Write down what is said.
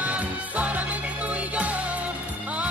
Solamente tú y yo.